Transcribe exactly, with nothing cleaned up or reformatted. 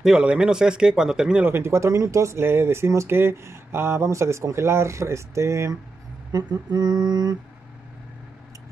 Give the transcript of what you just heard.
Digo, lo de menos es que cuando termine los veinticuatro minutos le decimos que ah, vamos a descongelar este... Mm, mm, mm.